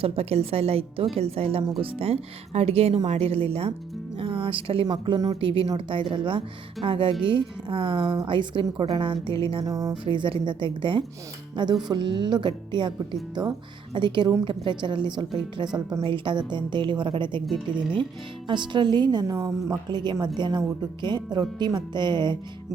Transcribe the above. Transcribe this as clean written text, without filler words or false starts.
ಸ್ವಲ್ಪ ಕೆಲಸ ಎಲ್ಲ ಇತ್ತು, ಕೆಲಸ ಎಲ್ಲ ಮುಗಿಸ್ದೆ. ಅಡುಗೆ ಏನು ಮಾಡಿರಲಿಲ್ಲ. ಅಷ್ಟರಲ್ಲಿ ಮಕ್ಕಳು TV ನೋಡ್ತಾಯಿದ್ರಲ್ವ, ಹಾಗಾಗಿ ಐಸ್ ಕ್ರೀಮ್ ಕೊಡೋಣ ಅಂತೇಳಿ ನಾನು ಫ್ರೀಝರಿಂದ ತೆಗೆದೆ. ಅದು ಫುಲ್ಲು ಗಟ್ಟಿ ಆಗಿಬಿಟ್ಟಿತ್ತು. ಅದಕ್ಕೆ ರೂಮ್ ಟೆಂಪ್ರೇಚರಲ್ಲಿ ಸ್ವಲ್ಪ ಇಟ್ಟರೆ ಸ್ವಲ್ಪ ಮೆಲ್ಟ್ ಆಗುತ್ತೆ ಅಂತೇಳಿ ಹೊರಗಡೆ ತೆಗೆದಿಟ್ಟಿದ್ದೀನಿ. ಅಷ್ಟರಲ್ಲಿ ನಾನು ಮಕ್ಕಳಿಗೆ ಮಧ್ಯಾಹ್ನ ಊಟಕ್ಕೆ ರೊಟ್ಟಿ ಮತ್ತು.